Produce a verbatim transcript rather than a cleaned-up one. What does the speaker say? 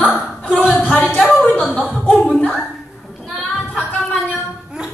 그러면 다리 짧아 보인단다. 어머나? 나 잠깐만요.